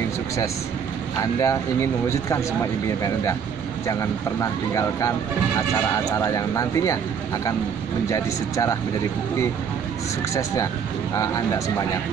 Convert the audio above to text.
Sukses, Anda ingin mewujudkan semua impian Anda. Jangan pernah tinggalkan acara-acara yang nantinya akan menjadi sejarah, menjadi bukti suksesnya Anda semuanya.